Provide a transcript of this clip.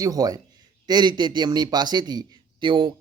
હોય તે રીતે તેમની પાસેથી તેઓ.